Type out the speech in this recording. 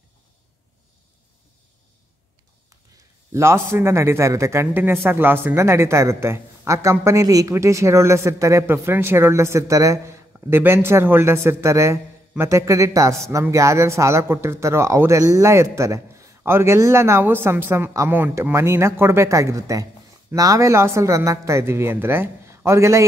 ಲಾಸಿಂದ ನಡೀತಾ ಇರುತ್ತೆ, ಕಂಟಿನ್ಯೂಸ್ ಆಗಿ ಲಾಸಿಂದ ನಡೀತಾ ಇರುತ್ತೆ. ಆ ಕಂಪನಿಲಿ equity share holders ಇರ್ತಾರೆ, preference share holders ಇರ್ತಾರೆ, ಡಿಬೆಂಚರ್ ಹೋಲ್ಡರ್ಸ್ ಇರ್ತಾರೆ, ಮತ್ತು ಕ್ರೆಡಿಟಾರ್ಸ್, ನಮ್ಗೆ ಯಾರ್ಯಾರು ಸಾಲ ಕೊಟ್ಟಿರ್ತಾರೋ ಅವರೆಲ್ಲ ಇರ್ತಾರೆ. ಅವ್ರಿಗೆಲ್ಲ ನಾವು some some amount ಮನಿನ ಕೊಡಬೇಕಾಗಿರುತ್ತೆ. ನಾವೇ ಲಾಸಲ್ಲಿ ರನ್ ಆಗ್ತಾ ಇದ್ದೀವಿ ಅಂದರೆ ಅವ್ರಿಗೆಲ್ಲ.